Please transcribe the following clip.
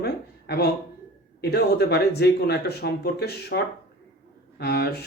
এবং এটাও হতে পারে যে কোনো একটা সম্পর্কের শর্ট।